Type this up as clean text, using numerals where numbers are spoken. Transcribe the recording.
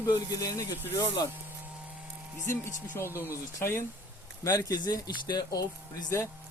Bölgelerine götürüyorlar. Bizim içmiş olduğumuz çayın merkezi işte Of, Rize.